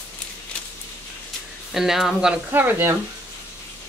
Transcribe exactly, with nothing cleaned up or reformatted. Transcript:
And now I'm gonna cover them.